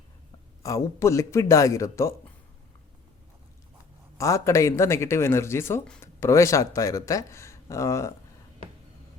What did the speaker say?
ಆ ಉಪ್ಪು ಲಿಕ್ವಿಡ್ ಆಗಿರುತ್ತೋ ಆ ಕಡೆಯಿಂದ ನೆಗೆಟಿವ್ ಎನರ್ಜೀಸು ಪ್ರವೇಶ ಆಗ್ತಾ ಇರುತ್ತೆ.